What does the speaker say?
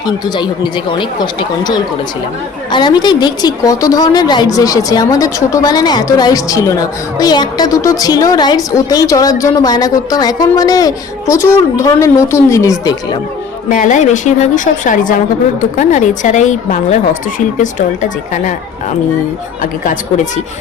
কিন্তু যাই হোক, নিজেকে অনেক কষ্টে কন্ট্রোল করেছিলাম। আর আমি তাই দেখছি কত ধরনের রাইডস এসেছে। আমাদের ছোটোবেলায় না এত রাইডস ছিল না, ওই একটা দুটো ছিল রাইডস, ওতেই চড়ার জন্য বায়না করতাম। এখন মানে প্রচুর ধরনের নতুন জিনিস দেখলাম। মেলায় বেশিরভাগই সব শাড়ি জামা কাপড়ের দোকান, আর এছাড়া এই বাংলার হস্তশিল্পের স্টলটা যেখানে আমি আগে কাজ করেছি।